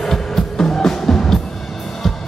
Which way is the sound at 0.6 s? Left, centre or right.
Centre.